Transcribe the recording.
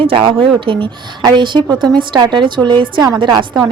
যাওয়া হয়ে ওঠেনি। আর এসে প্রথমে স্টার্টারে চলে এসেছে, আমাদের আসতে অনেক।